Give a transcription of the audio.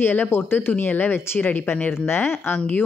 இலை போட்டு துணியெல்லாம் வச்சு ரெடி பண்ணியிருந்தேன். அங்கேயும்.